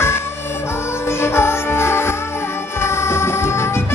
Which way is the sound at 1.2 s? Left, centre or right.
Left.